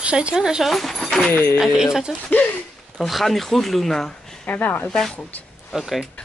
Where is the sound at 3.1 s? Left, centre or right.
Centre.